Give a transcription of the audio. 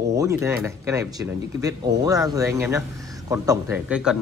Ố như thế này này, cái này chỉ là những cái vết ố ra thôi anh em nhé. Còn tổng thể cây cần.